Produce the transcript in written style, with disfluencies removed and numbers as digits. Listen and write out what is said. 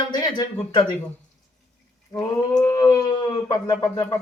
দেখেছেন গুড়টা দেখুন, ও পাতলা পাতলা।